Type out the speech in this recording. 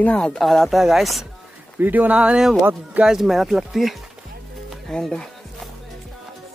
ना आ जाता है गाइस। वीडियो बनाने में बहुत गाइस मेहनत लगती है। एंड।